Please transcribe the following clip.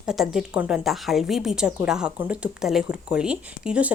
ತೆಗೆದಿಟ್ಕೊಂಡ್ರಂಥ ಹಳವಿ ಬೀಜ ಕೂಡ ಹಾಕ್ಕೊಂಡು ತುಪ್ಪದಲ್ಲೇ ಹುರ್ಕೊಳ್ಳಿ. ಇದು.